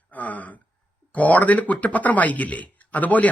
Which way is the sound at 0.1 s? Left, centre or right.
Left.